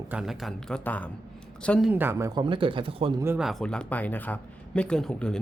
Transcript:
กันและกันก็ตามชั้นหนึ่งดาบหมายความว่าถ้าเกิดใครสักคนหนึ่งเลิกราคนรักไปนะครับไม่เกิน 6 เดือนหรือ